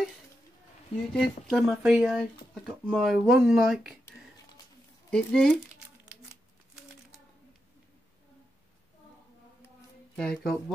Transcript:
You did love my video. I got my one like. It did. Yeah, I got.